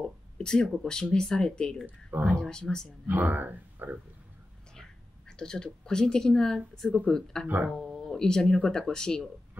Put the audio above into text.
強く示されている感じはしますよね。はい、ありがとうございます。あとちょっと個人的なすごく印象に残ったシーンを。